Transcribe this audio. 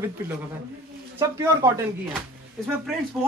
With pillow cover, सब pure cotton की है। इसमें प्रिंट्स बहुत।